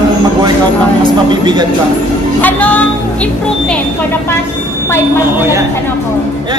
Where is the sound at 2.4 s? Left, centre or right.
Centre.